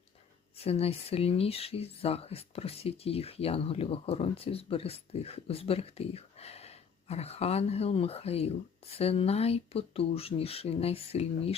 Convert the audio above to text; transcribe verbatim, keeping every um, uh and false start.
Це найсильніший захист. Просіть їх, янголів-охоронців, зберегти, зберегти їх. Архангел Михаїл – це найпотужніший, найсильніший.